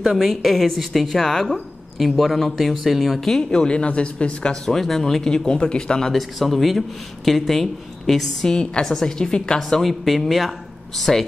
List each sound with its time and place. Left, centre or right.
0.0 s a woman's voice: centre
3.3 s speech: centre
4.6 s speech: centre
6.1 s a woman's voice: centre
8.5 s speech: centre
9.6 s a woman's voice: centre